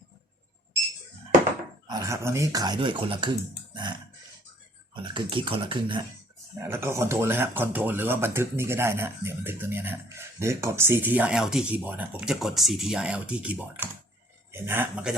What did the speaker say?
เอาละครับตอนนี้ขายด้วยคนละครึ่งนะฮะ คนละครึ่งคลิกคนละครึ่งนะฮะแล้วก็ control เลยฮะ control หรือว่าบันทึกนี่ก็ได้นะฮะเนี่ยบันทึกตัวเนี้ยนะฮะหรือกด CTRL ที่คีย์บอร์ดนะผมจะกด CTRL ที่คีย์บอร์ดครับ เห็นนะฮะมันก็จะ